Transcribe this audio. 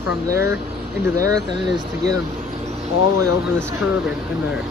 From there into there than it is to get them all the way over this curve and in there.